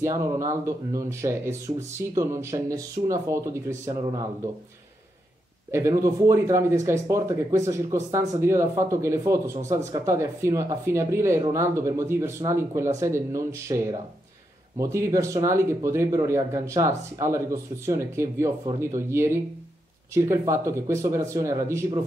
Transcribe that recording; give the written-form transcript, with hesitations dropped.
Ronaldo non c'è e sul sito non c'è nessuna foto di Cristiano Ronaldo. È venuto fuori tramite Sky Sport che questa circostanza deriva dal fatto che le foto sono state scattate a fine aprile e Ronaldo per motivi personali in quella sede non c'era. Motivi personali che potrebbero riagganciarsi alla ricostruzione che vi ho fornito ieri circa il fatto che questa operazione ha radici profonde.